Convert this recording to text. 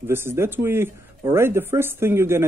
This is the tweak. Alright, the first thing you're gonna